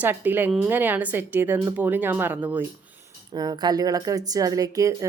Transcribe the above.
ചട്ടിയിൽ എങ്ങനെയാണ് സെറ്റ് ചെയ്തതെന്ന് പോലും ഞാൻ മറന്നുപോയി. കല്ലുകളൊക്കെ വെച്ച് അതിലേക്ക്.